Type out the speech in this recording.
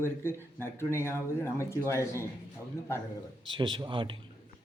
இவருக்கு நற்றுணையாவது நமச்சிவாயமே அப்படின்னு பாடுறவர். சிவ சிவ ஆகட்டும்.